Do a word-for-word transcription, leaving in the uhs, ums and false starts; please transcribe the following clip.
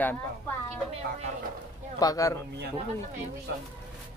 Pakar. Pakar.